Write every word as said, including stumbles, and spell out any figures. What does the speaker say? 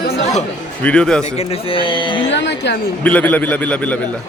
ভিডিওতে আছে। সেকেন্ড হইছে বিল্লা নাকি আমি? বিল্লা, বিল্লা, বিল্লা, বিল্লা, বিল্লা, বিল্লা।